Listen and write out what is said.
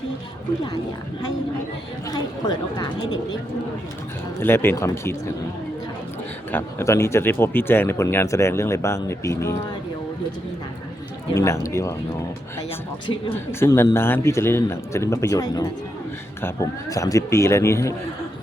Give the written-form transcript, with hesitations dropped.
ที่ผู้ใหญ่อะให้เปิดโอกาสให้เด็กได้พูด ได้แลกเปลี่ยนความคิดกัน ค่ะ ครับแล้วตอนนี้จะได้พบพี่แจงในผลงานแสดงเรื่องอะไรบ้างในปีนี้ ก็เดี๋ยวจะมีหนัง มีหนังที่บอกเนาะ แต่ยังบอกชื่อ ซึ่งนานๆพี่จะได้เล่นหนังจะเล่นภาพยนตร์เนาะ ใช่ค่ะ ครับผม30 ปีแล้วนี้ให้